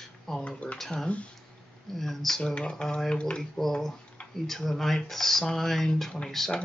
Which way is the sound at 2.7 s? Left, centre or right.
Centre.